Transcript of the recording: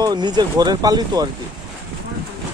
নিজের ঘরের পালিত আর কি।